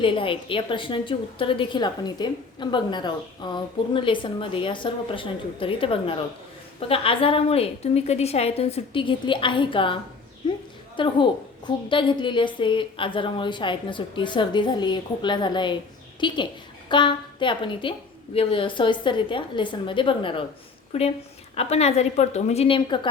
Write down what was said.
दिलेल्या आहेत. या प्रश्नांची उत्तरं देखील आपण इथे बघणार आहोत. पूर्ण लेसनमध्ये या सर्व प्रश्नांची उत्तरे इथे बघणार आहोत. बघा, आजारामुळे तुम्ही कधी शाळेतून सुट्टी घेतली आहे का? तर हो, खूपदा घेतलेली असते आजारामुळे शाळेतनं सुट्टी. सर्दी झाली आहे, खोकला झाला आहे, ठीक आहे का, ते आपण इथे सविस्तररित्या लेसनमध्ये बघणार आहोत. पुढे, आपण आजारी पडतो म्हणजे नेमकं काय?